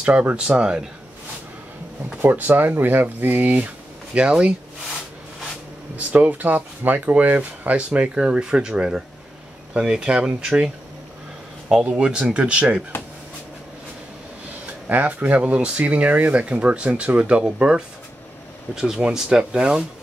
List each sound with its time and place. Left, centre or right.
0.0 s speech: right
2.2 s speech: right
5.9 s speech: right; by 10.7 s centre
11.8 s speech: centre
14.9 s speech: right